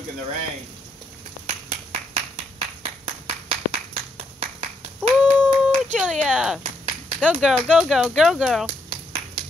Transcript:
In the rain. Woo, Julia! Go girl, go girl, girl, girl.